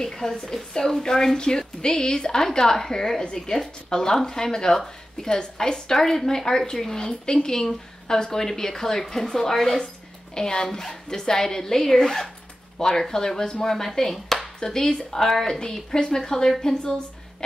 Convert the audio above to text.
Because it's so darn cute. These I got her as a gift a long time ago because I started my art journey thinking I was going to be a colored pencil artist and decided later watercolor was more my thing. So these are the Prismacolor pencils.